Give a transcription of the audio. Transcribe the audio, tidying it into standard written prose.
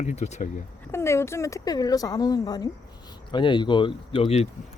8일 도착이야. 근데 요즘에 택배 밀려서 안 오는 거 아님? 아니야, 이거 여기.